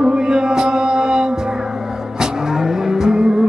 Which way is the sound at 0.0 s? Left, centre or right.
Centre.